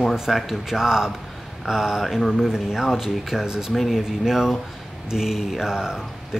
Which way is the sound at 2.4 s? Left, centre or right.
Centre.